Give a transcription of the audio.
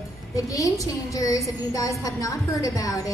The Game Changers, if you guys have not heard about it,